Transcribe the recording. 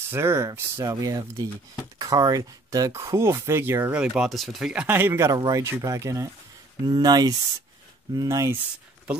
Surf. So we have the card, the cool figure. I really bought this for the figure. I even got a Raichu pack in it. Nice. Nice. But